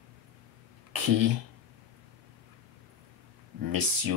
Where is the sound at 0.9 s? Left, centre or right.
Right.